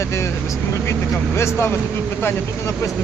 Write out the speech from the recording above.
Співробітникам, ви ставите тут питання, тут не написано.